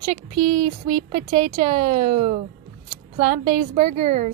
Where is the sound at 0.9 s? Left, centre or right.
Centre.